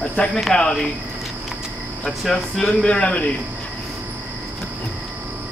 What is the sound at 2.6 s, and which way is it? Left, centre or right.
Speech, left.